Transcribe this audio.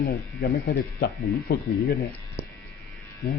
ยังไม่ค่อยได้จับหวีฝึกหวีกันเนี่ย นะ